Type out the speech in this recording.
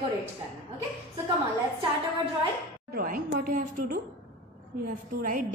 Decorate karna. Okay, so come on, let's start our drawing. Drawing, what you have to do? You have to write.